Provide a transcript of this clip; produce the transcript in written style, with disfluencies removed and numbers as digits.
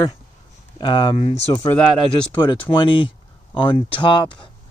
So for that, I just put a 20 on top.